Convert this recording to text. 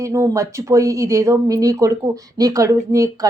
నువ్వు మర్చిపోయి ఇదేదో నీ కొడుకు నీ.